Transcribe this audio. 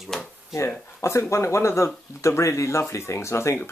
As well. Yeah, I think one of the really lovely things, and I think